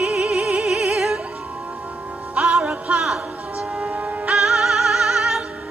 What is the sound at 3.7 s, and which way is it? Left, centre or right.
Music, right.